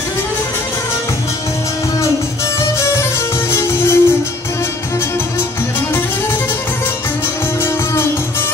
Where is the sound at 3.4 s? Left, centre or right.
Left.